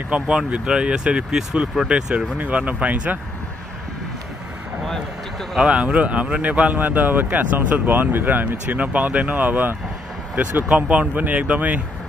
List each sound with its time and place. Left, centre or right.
0.5 s speech: centre
2.3 s speech: right
4.8 s speech: centre
5.6 s speech: centre